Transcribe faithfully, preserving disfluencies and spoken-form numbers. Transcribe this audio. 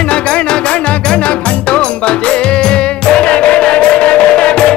గణ గణ గణ ఘంటోం భజే.